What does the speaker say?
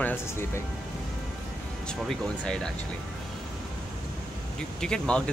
Everyone else is sleeping. I should probably go inside actually. Do you get mugged?